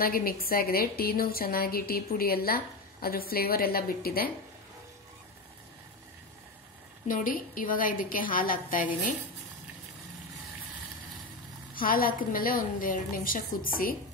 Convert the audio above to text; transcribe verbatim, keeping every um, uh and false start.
ಚೆನ್ನಾಗಿ ಮಿಕ್ಸ್ ಆಗಿದೆ. ಟೀನು ಚೆನ್ನಾಗಿ ಟೀ ಪುಡಿ ಎಲ್ಲ ಅದ್ರ ಫ್ಲೇವರ್ ಎಲ್ಲ ಬಿಟ್ಟಿದೆ ನೋಡಿ. ಇವಾಗ ಇದಕ್ಕೆ ಹಾಲು ಹಾಕ್ತಾ ಇದ್ದೀನಿ. ಹಾಲು ಹಾಕಿದ್ಮೇಲೆ ಒಂದೆರಡು ನಿಮಿಷ ಕುದಿಸಿ.